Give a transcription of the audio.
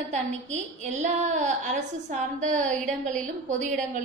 அன்னைக்கு எல்லா அரசு சார்ந்த இடங்களிலும் பொது இடங்களிலும்.